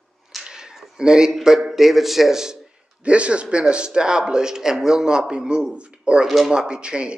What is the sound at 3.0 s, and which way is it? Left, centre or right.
A man's voice, right.